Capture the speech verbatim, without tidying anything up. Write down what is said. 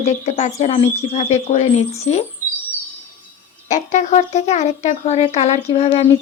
দেখতে পাচ্ছেন আমি কিভাবে করে নিচ্ছি। একটা ঘর থেকে আরেকটা ঘরের কালার কিভাবে আমি।